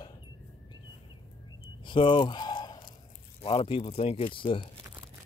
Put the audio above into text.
So, a lot of people think it's the